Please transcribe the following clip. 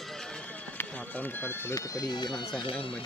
ವಾತಾವರಣ ಕಡೆ ಚಲೋ ಐತಿ ಕಡೆ. ಈಗ ಅನ್ಸಂಗಿಲ್ಲ.